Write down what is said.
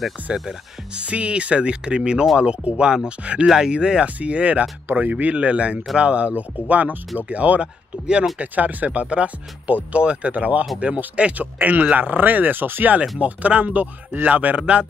Etcétera. Sí se discriminó a los cubanos, la idea sí era prohibirle la entrada a los cubanos, lo que ahora tuvieron que echarse para atrás por todo este trabajo que hemos hecho en las redes sociales mostrando la verdad.